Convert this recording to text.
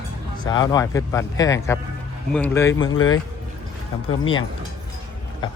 สาวน้อยเพชรบ้านแพงครับ เมืองเลยเมืองเลย อำเภอเมียง ครับ